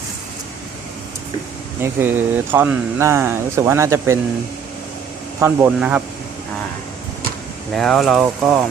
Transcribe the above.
นี่คือท่อนหน้ารู้สึกว่าน่าจะเป็น ท่อนบนนะครับ แล้วเราก็